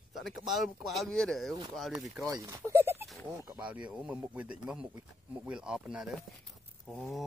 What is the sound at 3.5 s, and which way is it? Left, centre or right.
Speech, centre.